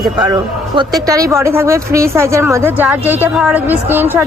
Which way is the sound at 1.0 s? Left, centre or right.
Centre.